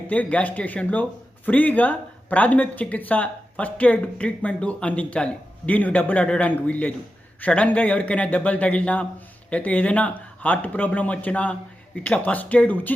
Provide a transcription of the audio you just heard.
అయితే గ్యాస్ స్టేషన్లో ఫ్రీగా ప్రాథమిక చికిత్స, first aid treatment అందించాలి. దీనికి డబ్బులు అడగడానికి వీల్లేదు. సడన్గా ఎవరికైనా దెబ్బలు తగిలినా, లేకపోతే ఏదైనా హార్ట్ ప్రాబ్లం వచ్చినా ఇట్లా ఫస్ట్ ఎయిడ్ ఉచిత.